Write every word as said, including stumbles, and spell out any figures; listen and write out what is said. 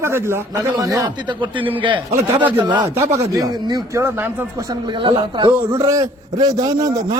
ಹಾಕಿಲ್ಲ. ನನ್ನ ಮನೆ ಆತಿಥ್ಯ ಕೊಡ್ತೀನಿ ನಿಮ್ಗೆ. ಅಲ್ಲ, ಕ್ಯಾಪ್ ಹಾಕಿಲ್ವಾ? ಕ್ಯಾಪ್ ಹಾಕಿಲ್ಲ. ನೀವು ನೀವು ಕೇಳೋ ನಾನ್ಸೆನ್ಸ್ ಕ್ವಶನ್ಗಳಿಗೆಲ್ಲ ಅಲ್ಲ, ಓ, ನೋಡ್ರಿ ರೇ ದಯಾನಂದ್.